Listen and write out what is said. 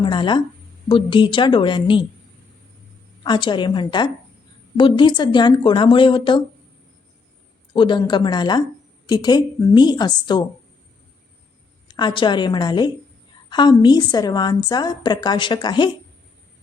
म्हणाला, बुद्धीच्या डोळ्यांनी. आचार्य म्हणतात, बुद्धीचं ज्ञान कोणामुळे होतं? उदंक म्हणाला, तिथे मी असतो. आचार्य म्हणाले, हा मी सर्वांचा प्रकाशक आहे.